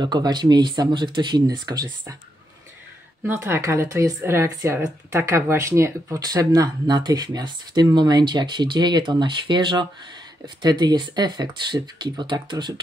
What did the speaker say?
Blokować miejsca, może ktoś inny skorzysta. No tak, ale to jest reakcja taka właśnie potrzebna natychmiast. W tym momencie, jak się dzieje, to na świeżo, wtedy jest efekt szybki, bo tak troszeczkę.